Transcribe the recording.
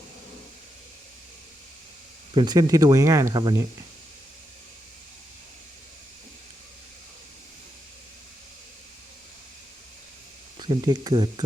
เป็นเส้นที่ดูง่ายๆนะครับวันนี้ เส้นที่เกิดก็